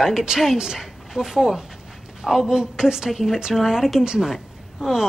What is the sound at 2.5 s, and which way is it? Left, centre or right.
Speech, right.